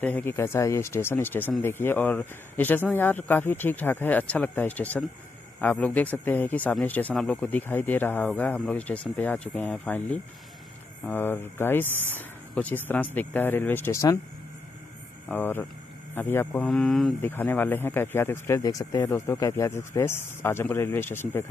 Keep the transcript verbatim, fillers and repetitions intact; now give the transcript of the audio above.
हैं कि कैसा है ये स्टेशन। स्टेशन देखिए, और स्टेशन यार काफ़ी ठीक ठाक है, अच्छा लगता है स्टेशन। आप लोग देख सकते हैं कि सामने स्टेशन आप लोग को दिखाई दे रहा होगा। हम लोग स्टेशन पे आ चुके हैं फाइनली। और गाइस कुछ इस तरह से दिखता है रेलवे स्टेशन। और अभी आपको हम दिखाने वाले हैं कैफियत एक्सप्रेस। देख सकते हैं दोस्तों, कैफियत express Azamgarh railway station पे।